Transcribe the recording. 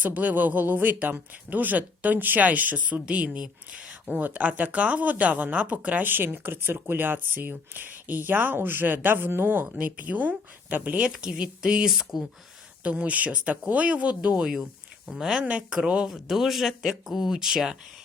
Особливо голови, там дуже тончайші судини. От. А така вода, вона покращує мікроциркуляцію. І я вже давно не п'ю таблетки від тиску, тому що з такою водою у мене кров дуже текуча.